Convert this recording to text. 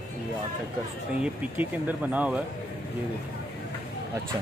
ये आप चेक कर सकते हैं, ये पीके के अंदर बना हुआ है। ये देखिए। अच्छा।